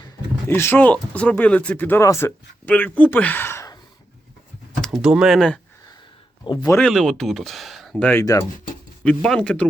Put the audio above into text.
І що зробили ці підараси? Перекупи до мене обварили отут, от, де йде від банки труба.